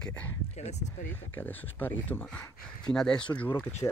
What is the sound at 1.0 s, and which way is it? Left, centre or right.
Speech, left.